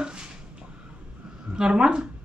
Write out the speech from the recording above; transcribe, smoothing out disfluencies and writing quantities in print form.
Нормально?